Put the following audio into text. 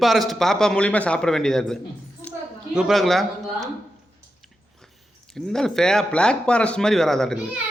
Forest பாப்பா மூலியமாக சாப்பிட வேண்டியதாக இருக்குது. சூப்பராக இருக்குல்ல? இருந்தாலும் பிளாக் ஃபாரஸ்ட் மாதிரி வராதாட்டுக்குது.